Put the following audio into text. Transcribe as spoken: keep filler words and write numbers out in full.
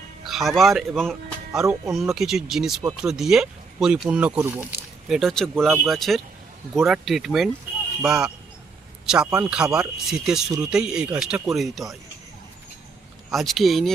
খাবার এবং আরও অন্য কিছু জিনিসপত্র দিয়ে পরিপূর্ণ করব। এটা হচ্ছে গোলাপ গাছের গোড়ার ট্রিটমেন্ট বা চাপান খাবার। শীতের শুরুতেই এই গাছটা করে দিতে হয়। আজকে এই নিয়ে।